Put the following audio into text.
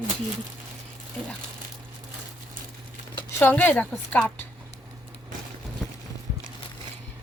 দিয়ে দিই। এই দেখো, সঙ্গে এই দেখো স্কার্ট।